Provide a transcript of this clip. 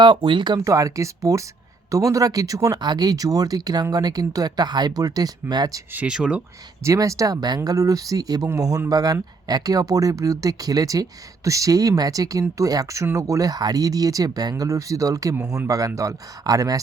Welcome to RK Sports. তো বন্ধুরা, কিছুক্ষণ আগেই যুবভারতী ক্রীড়াঙ্গনে কিন্তু একটা high voltage match শেষ হলো, যে ম্যাচটা বেঙ্গালুরু এফসি এবং মোহনবাগান একে অপরের বিরুদ্ধে খেলেছে। তো সেই ম্যাচে কিন্তু 1-0 গোলে হারিয়ে দিয়েছে বেঙ্গালুরু এফসি দলকে মোহনবাগান দল। আর ম্যাচ।